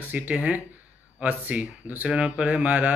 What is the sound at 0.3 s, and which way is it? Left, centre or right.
Speech, right.